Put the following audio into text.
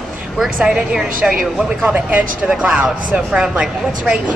We're excited here to show you what we call the edge to the cloud. So from like what's right